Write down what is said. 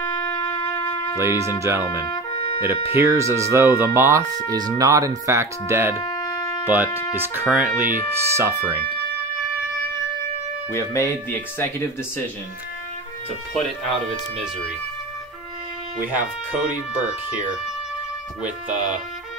Ladies and gentlemen, it appears as though the moth is not in fact dead, but is currently suffering. We have made the executive decision to put it out of its misery. We have Cody Burke here with